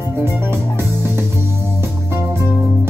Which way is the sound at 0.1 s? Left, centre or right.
Right.